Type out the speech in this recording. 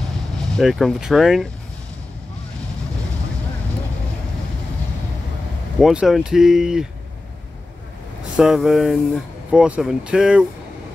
Here comes the train. 177 472.